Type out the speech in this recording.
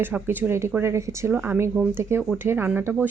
সব কিছু রেডি করে রেখেছিল। আমি ঘুম থেকে উঠে রান্নাটা বসিয়ে।